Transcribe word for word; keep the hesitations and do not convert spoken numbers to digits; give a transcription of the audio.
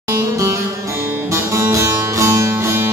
(no speech)